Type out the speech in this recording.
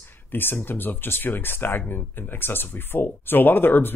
these symptoms of just feeling stagnant and excessively full. So a lot of the herbs